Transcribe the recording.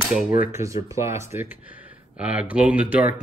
They'll work because they're plastic. Glow-in-the-dark.